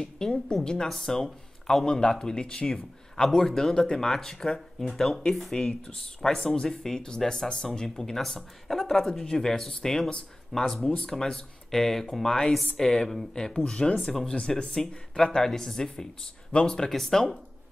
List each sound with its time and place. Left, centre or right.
0.0 s a woman's voice: centre
9.2 s speech: left
14.8 s speech: centre